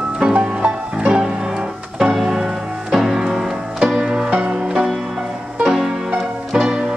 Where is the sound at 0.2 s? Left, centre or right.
Right.